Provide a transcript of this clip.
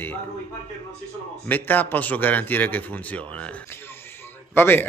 Metà posso garantire che funziona. Vabbè.